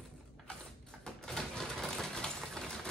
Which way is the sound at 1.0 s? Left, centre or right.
Centre.